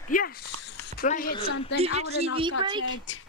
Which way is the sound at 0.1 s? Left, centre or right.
Left.